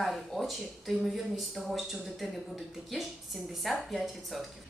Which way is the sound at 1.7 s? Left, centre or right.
Centre.